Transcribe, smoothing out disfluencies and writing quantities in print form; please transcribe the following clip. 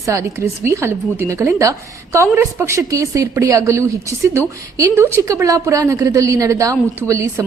ಸಾದಿಕ್ ರಿಜ್ವಿ ಹಲವು ದಿನಗಳಿಂದ ಕಾಂಗ್ರೆಸ್ ಪಕ್ಷಕ್ಕೆ ಸೇರ್ಪಡೆಯಾಗಲು ಇಚ್ಛಿಸಿದ್ದು, ಇಂದು ಚಿಕ್ಕಬಳ್ಳಾಪುರ ನಗರದಲ್ಲಿ ನಡೆದ ಮುತುವಲ್ಲಿ.